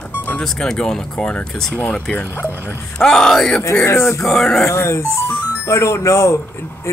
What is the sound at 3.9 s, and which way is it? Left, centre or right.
Speech, left.